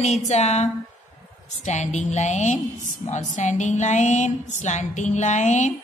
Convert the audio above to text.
चा standing line, small standing line, slanting line.